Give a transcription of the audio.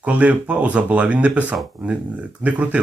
Коли пауза була, він не писав, не крутив.